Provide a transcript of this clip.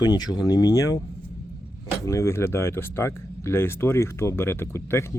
Нічого не міняв. Вони виглядають ось так. Для історії, хто бере таку техніку.